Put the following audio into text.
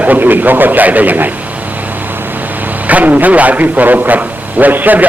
คนอื่นเขาเข้าใจได้ยังไง ท่านทั้งหลายที่เคารพครับว่าช